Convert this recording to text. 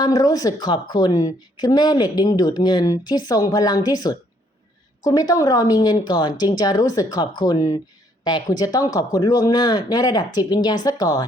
ความรู้สึกขอบคุณคือแม่เหล็กดึงดูดเงินที่ทรงพลังที่สุด คุณไม่ต้องรอมีเงินก่อนจึงจะรู้สึกขอบคุณ แต่คุณจะต้องขอบคุณล่วงหน้าในระดับจิตวิญญาณซะก่อน